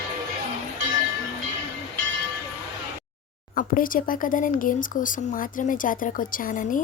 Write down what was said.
అప్పుడే చెప్పా కదా నేను గేమ్స్ కోసం మాత్రమే జాతరకు వచ్చానని.